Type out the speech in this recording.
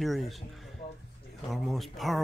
Series, our most powerful.